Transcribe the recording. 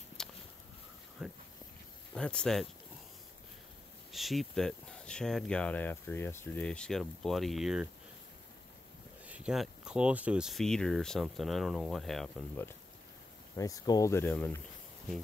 That's that sheep that Shad got after yesterday. She's got a bloody ear. She got close to his feeder or something. I don't know what happened, but I scolded him and he